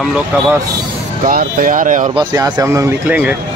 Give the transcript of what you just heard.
हम लोग का बस कार तैयार है और बस यहाँ से हम लोग निकलेंगे।